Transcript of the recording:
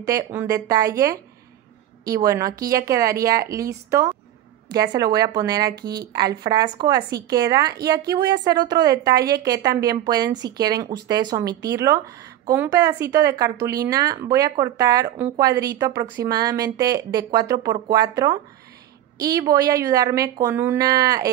Un detalle. Y bueno, aquí ya quedaría listo. Ya se lo voy a poner aquí al frasco, así queda. Y aquí voy a hacer otro detalle que también pueden, si quieren ustedes, omitirlo. Con un pedacito de cartulina voy a cortar un cuadrito aproximadamente de 4x4 y voy a ayudarme con una